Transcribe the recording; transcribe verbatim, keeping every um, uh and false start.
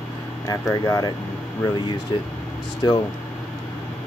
After I got it and really used it, still.